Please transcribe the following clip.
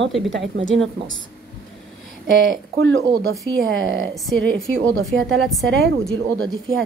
بتاعت مدينة نصر. كل أوضة فيها سرير، في أوضة فيها 3 سراير، ودي الأوضة دي فيها.